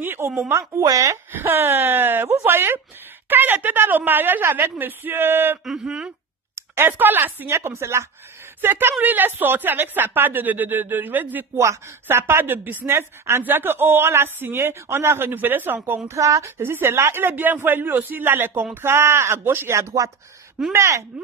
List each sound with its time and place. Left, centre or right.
0.0 s a sound: right
0.4 s speech: right
1.1 s a woman's voice: right
5.7 s speech: centre
6.5 s a sound: right
6.9 s a woman's voice: right
11.5 s a woman's voice: right